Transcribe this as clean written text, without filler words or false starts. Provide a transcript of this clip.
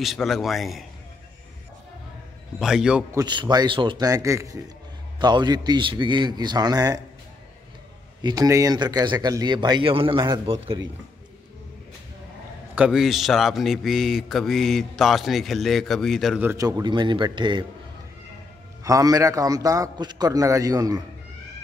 इस पर लगवाएंगे। भाइयों, कुछ भाई सोचते हैं कि ताऊ जी 30 बीघे के किसान हैं, इतने यंत्र कैसे कर लिए। भाइयों, हमने मेहनत बहुत करी, कभी शराब नहीं पी, कभी ताश नहीं खेले, कभी इधर उधर चौकड़ी में नहीं बैठे। हाँ, मेरा काम था कुछ करने का जीवन में।